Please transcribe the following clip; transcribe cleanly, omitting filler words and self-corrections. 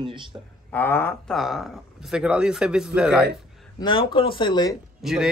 Ah, tá. Você quer ali os serviços gerais. Não, que eu não sei ler direito.